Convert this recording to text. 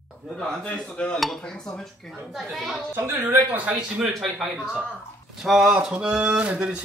얘들 앉아있어. 내가 이거 타격싸움 해줄게. 정들 요리할 동안 자기 짐을 자기 방에 넣자. 자, 저는 애들이.